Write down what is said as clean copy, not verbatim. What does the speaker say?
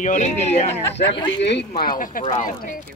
80 and 78 miles per hour.